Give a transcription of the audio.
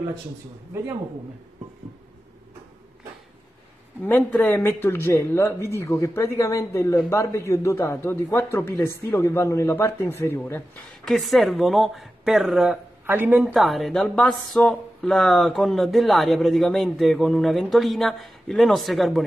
L'accensione. Vediamo come. Mentre metto il gel vi dico che praticamente il barbecue è dotato di 4 pile stilo che vanno nella parte inferiore, che servono per alimentare dal basso con dell'aria, praticamente con una ventolina, le nostre carbonette.